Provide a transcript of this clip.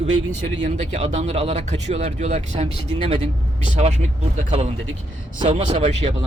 Übey bin Selül yanındaki adamları alarak kaçıyorlar. Diyorlar ki sen bizi dinlemedin. Biz savaşmak burada kalalım dedik. Savunma savaşı yapalım.